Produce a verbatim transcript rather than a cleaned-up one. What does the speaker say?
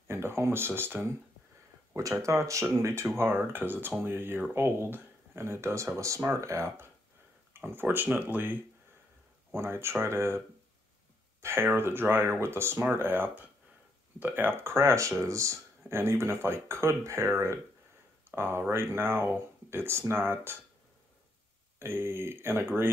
Into Home Assistant, which I thought shouldn't be too hard because it's only a year old and it does have a smart app. Unfortunately, when I try to pair the dryer with the smart app, the app crashes, and even if I could pair it, uh, right now it's not a integration.